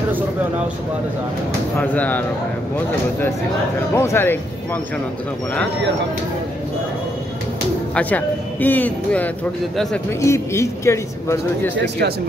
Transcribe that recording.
1500 روپے ہونا، اس تو بعد 1000 روپے۔ 1000 روپے، بہت زبردست ہے ماشاءاللہ۔ بہت سارے فنکشن ہن تساں کول، ہاں؟ جی، الحمدللہ۔ اچھا، یہ تھوڑی جہی دس سکنے، یہ کیڑی ورزش ہے؟ چیسٹ۔